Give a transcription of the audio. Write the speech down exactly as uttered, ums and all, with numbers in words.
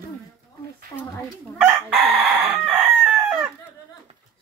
Mas maayos na.